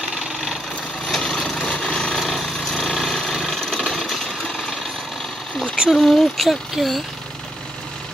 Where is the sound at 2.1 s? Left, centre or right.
Centre.